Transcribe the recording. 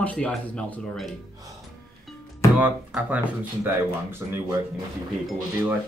Much the ice has melted already. You know what? I planned for this from day one because I knew working with you people would be like.